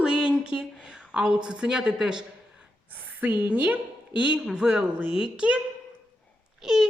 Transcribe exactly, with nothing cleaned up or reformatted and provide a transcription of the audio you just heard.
Маленькі. А у цуценяти теж сині і великі, і